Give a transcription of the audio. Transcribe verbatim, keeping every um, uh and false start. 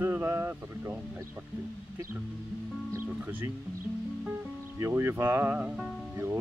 De waterkant, hij pakt een kikker, ik heb het gezien. Die ooievaar, die.